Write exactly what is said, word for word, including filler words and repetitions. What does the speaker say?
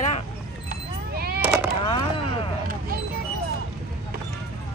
Đó. Đó.